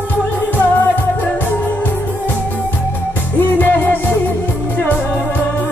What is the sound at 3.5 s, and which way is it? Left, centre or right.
Music, left.